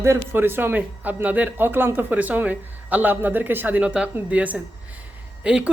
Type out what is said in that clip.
পরিশ্রমে, আপনাদের অক্লান্ত পরিশ্রমে আল্লাহ আপনাদেরকে স্বাধীনতা দিয়েছেন। এই।